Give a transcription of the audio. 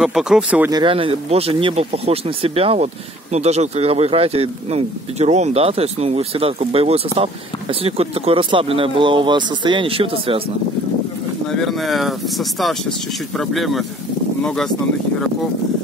Покров сегодня реально, боже, не был похож на себя. Вот, ну, даже вот когда вы играете, ну, пятером, да, то есть, ну, вы всегда такой боевой состав. А сегодня какое-то такое расслабленное было у вас состояние. С чем это связано? Наверное, в состав сейчас чуть-чуть проблемы. Много основных игроков.